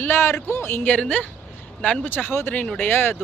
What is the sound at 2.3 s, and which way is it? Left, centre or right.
Speech, left.